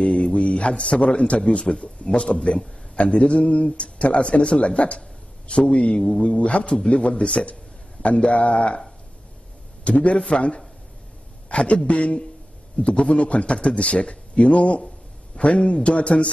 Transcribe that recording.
We had several interviews with most of them, and they didn't tell us anything like that. So we have to believe what they said. And to be very frank, had it been the governor contacted the Sheikh, you know, when Jonathan